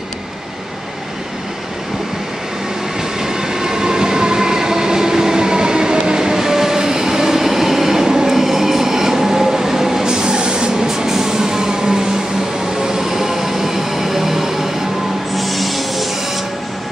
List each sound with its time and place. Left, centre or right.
3.2 s train: centre
10.1 s printer: right
10.9 s vehicle: centre
12.8 s train: centre
15.3 s train: centre